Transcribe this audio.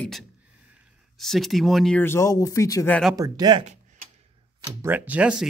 61 years old. We'll feature that upper deck for Brett Jesse.